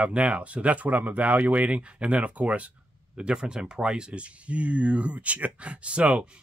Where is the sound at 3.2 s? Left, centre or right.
Right.